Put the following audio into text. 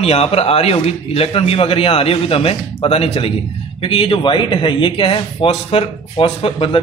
यहाँ पर आ रही होगी, इलेक्ट्रॉन बीम अगर यहाँ आ रही होगी तो हमें पता नहीं चलेगी, क्योंकि ये जो वाइट है ये क्या है, फॉस्फर मतलब।